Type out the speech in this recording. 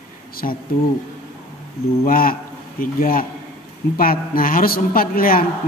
1, 2, 3, 4. Nah, harus 4 kalian.